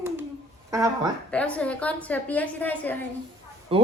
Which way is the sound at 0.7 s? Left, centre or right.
Centre.